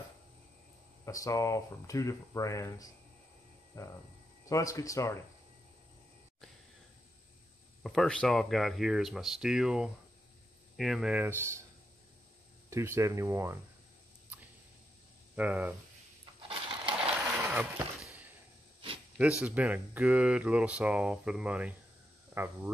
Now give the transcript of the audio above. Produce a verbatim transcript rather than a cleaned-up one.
A saw from two different brands. Um, so let's get started. The first saw I've got here is my Stihl M S two seventy-one. Uh, I, this has been a good little saw for the money. I've